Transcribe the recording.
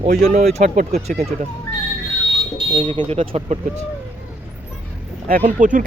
ওই জন্য ওই ছটপট করছে কেঁচোটা, ওই যে কেঁচোটা ছটপট করছে। এখন প্রচুর।